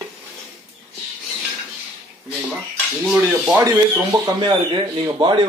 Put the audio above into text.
ஓகேங்களா? உங்களுடைய body weight ரொம்ப கம்மியா இருக்கு, நீங்க பாடி